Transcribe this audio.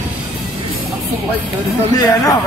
Yeah, I know.